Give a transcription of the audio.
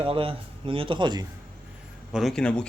Ale no nie o to chodzi. Warunki na buki.